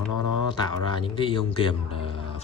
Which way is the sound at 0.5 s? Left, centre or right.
Centre.